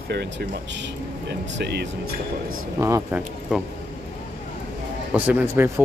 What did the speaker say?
Interfering too much in cities and stuff like this. Oh, okay, cool. What's it meant to be?